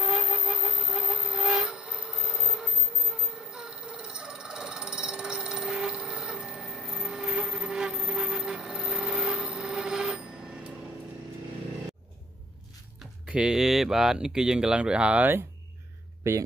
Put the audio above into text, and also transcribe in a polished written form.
OK បាទនេះគឺយើងកន្លងរួចហើយពេលយើង។